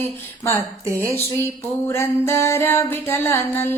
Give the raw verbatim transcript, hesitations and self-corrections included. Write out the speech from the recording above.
ಮತ್ತೆ ಶ್ರೀ ಪುರಂದರ ವಿಠಲನಲ್ಲ.